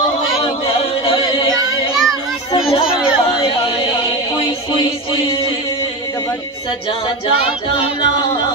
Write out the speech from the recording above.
सजाया कोई कोई सजांदा।